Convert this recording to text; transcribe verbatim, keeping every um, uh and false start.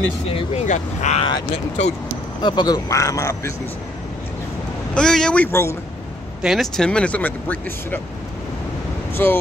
This shit, we ain't got to hide nothing. Told you, motherfuckers don't mind my business. Oh, yeah, yeah, we rolling. Damn, it's ten minutes. I'm about to break this shit up. So.